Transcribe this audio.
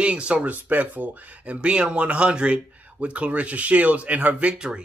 Being so respectful and being 100 with Claressa Shields and her victory.